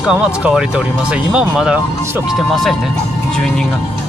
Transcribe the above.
館は使われておりません。今もまだ人来てませんね、住人が。